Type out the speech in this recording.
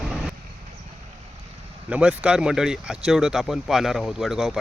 नमस्कार मंडळी, आजच्या व्हिडिओत आपण पाहणार आहोत वडगाव.